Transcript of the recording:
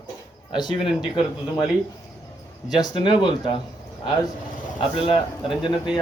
अशी विनंती करतो तुम्हाला. जास्त न बोलता आज आपल्याला रंजनाताई.